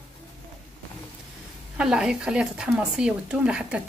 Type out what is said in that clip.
هلا هيك خليها تتحمص هي والثوم لحتى.